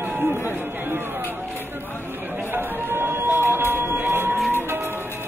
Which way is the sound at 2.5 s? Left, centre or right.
Right.